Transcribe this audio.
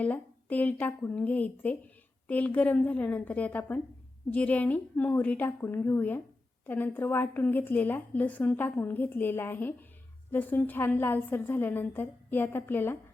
तेल टाकून घ्यायचे. तेल गरम झाल्यानंतर यात आपण जिरे आणि मोहरी टाकून घेऊया. त्यानंतर वाटून घेतलेला लसूण टाकून घेतलेला आहे. लसूण छान लालसर झाल्यानंतर यात आपल्याला.